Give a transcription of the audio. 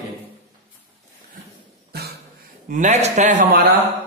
Next है हमारा।